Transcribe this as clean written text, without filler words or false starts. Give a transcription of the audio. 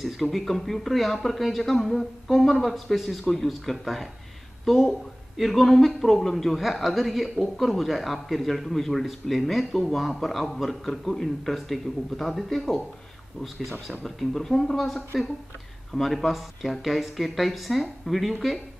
क्योंकि कंप्यूटर यहाँ पर कई जगह common work spaces को यूज करता है। तो इर्गोनॉमिक प्रॉब्लम जो है अगर ये ओकर हो जाए आपके रिजल्ट में विजुअल डिस्प्ले में, तो वहां पर आप वर्कर को इंटरेस्ट को बता देते हो और उसके हिसाब से आप वर्किंग परफॉर्म करवा सकते हो। हमारे पास क्या क्या इसके टाइप्स हैं वीडियो के।